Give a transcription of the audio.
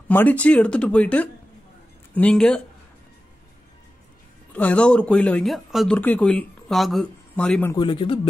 மடித்து எடுத்துகிட்டு போயிட்டு நீங்கள் ஏதோ ஒரு கோயிலில் வைங்க. அது துர்க்கை கோயில், ராகு மாரியம்மன் கோயில் வைக்கிறது.